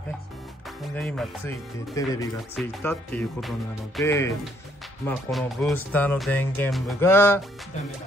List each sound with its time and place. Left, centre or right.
0.9 s speech: centre